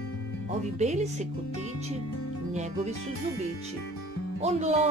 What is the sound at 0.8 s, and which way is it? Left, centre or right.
Speech, centre.